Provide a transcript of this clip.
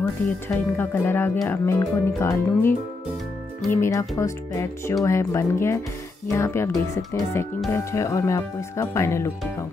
बहुत ही अच्छा इनका कलर आ गया। अब मैं इनको निकाल लूँगी। ये मेरा फर्स्ट बैच जो है बन गया है। यहाँ पे आप देख सकते हैं सेकंड बैच है और मैं आपको इसका फाइनल लुक दिखाऊँ।